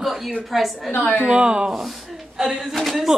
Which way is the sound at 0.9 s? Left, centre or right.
Left.